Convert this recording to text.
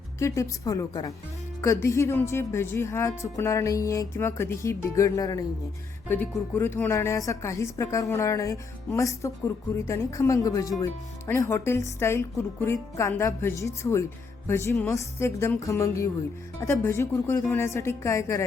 की tips follow करा. कधीही तुमची भजी हा चुकणार नाही आहे किंवा कधीही बिघडणार नाही आहे, कधी कुरकुरीत होणार नाही, असा काहीच प्रकार होणार नाही. मस्त कुरकुरीत आणि खमंग भजी होईल आणि हॉटेल स्टाईल कुरकुरीत कांदा भजीच होईल. भजी मस्त एकदम खमंगी होईल. आता भजी कुरकुरीत होण्यासाठी काय करायचं?